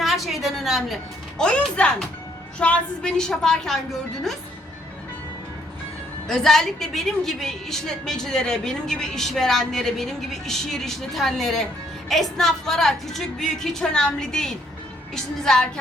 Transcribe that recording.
Her şeyden önemli. O yüzden şu an siz beni iş yaparken gördünüz. Özellikle benim gibi işletmecilere, benim gibi işverenlere, benim gibi iş yeri işletenlere, esnaflara, küçük büyük hiç önemli değil. İşinizi erken